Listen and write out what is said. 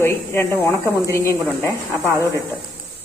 പോയി രണ്ട് ഉണക്ക മുന്തിരിങ്ങയും കൂടെ ഉണ്ട്, അപ്പോൾ അതോടിട്ട്.